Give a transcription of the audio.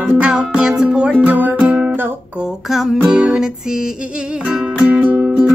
Out and support your local community.